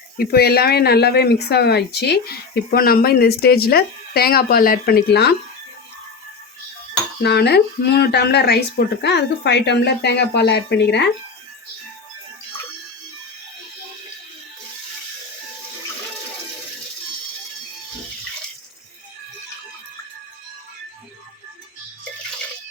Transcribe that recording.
இப்போ எல்லாமே நல்லாவே மிக்ஸ் ஆகிடுச்சு. இப்போ நம்ம இந்த ஸ்டேஜில் தேங்காய் பால் ஆட் பண்ணிக்கலாம். நான் 3 டம்ளர் ரைஸ் போட்டிருக்கேன். அதுக்கு 5 டம்ளர் தேங்காய் பால் ஆட் பண்ணிக்கிறேன்.